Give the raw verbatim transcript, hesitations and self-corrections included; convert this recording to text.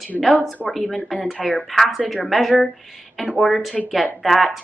Two notes or even an entire passage or measure in order to get that.